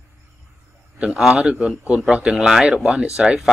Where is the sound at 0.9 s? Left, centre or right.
Centre.